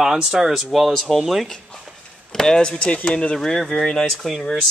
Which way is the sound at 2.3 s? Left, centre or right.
Centre.